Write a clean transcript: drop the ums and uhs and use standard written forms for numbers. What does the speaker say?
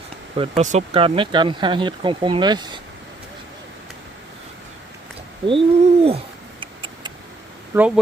เปิดประสบการณ์ในการหาเห็ดของผมเลย โอ้ เรา